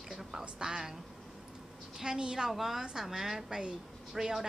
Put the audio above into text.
กับกระเป๋าสตางค์ แค่นี้เราก็สามารถไปเปรี้ยว